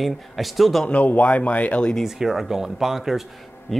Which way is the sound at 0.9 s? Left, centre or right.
Left.